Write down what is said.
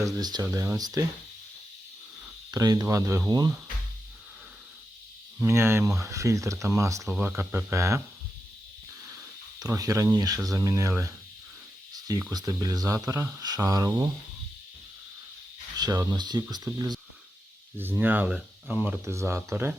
211, 3,2 двигун. Міняємо фільтр та масло в АКПП. Трохи раніше замінили стійку стабілізатора, шарову. Ще одну стійку стабілізатора. Зняли амортизатори.